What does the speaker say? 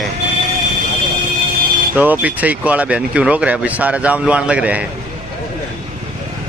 तो पीछे इको वाला बहन क्यों रोक रहा है भाई, सारा जाम लुआन लग रहा है।